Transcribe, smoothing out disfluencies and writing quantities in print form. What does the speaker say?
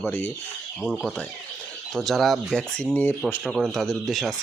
বাড়িয়ে মূল কথায়। তো যারা ভ্যাকসিন নিয়ে প্রশ্ন করেন তাদের উদ্দেশ্যে।